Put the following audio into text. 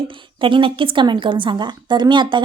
त्यांनी नक्कीच कमेंट करून सांगा. तर मी आता.